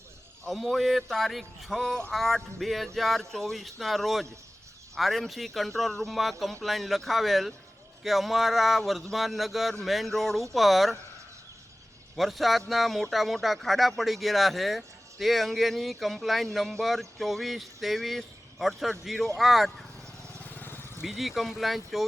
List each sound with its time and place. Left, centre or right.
0.4 s speech: centre
12.1 s speech: centre
20.4 s vehicle: left
21.0 s speech: centre